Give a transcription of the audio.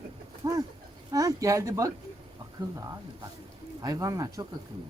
Ha, ha, geldi bak. Akıllı abi bak. Hayvanlar çok akıllı.